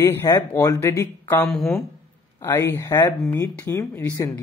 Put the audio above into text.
They have already come home. I have met him recently.